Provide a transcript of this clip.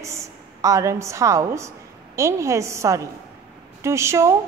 Fitzauram's house in his surrey to show